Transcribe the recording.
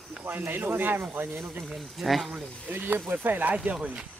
ค่อยไหลลงนี่ มันข่อยนี่ลูกจังเห็น ใช่ เอ้ย อย่าเปิดไฟหลายเจ้าข่อยนี่